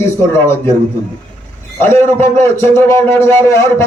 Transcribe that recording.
తీసుకొని రావడం జరుగుతుంది. అదే రూపంలో చంద్రబాబు నాయుడు గారు 6.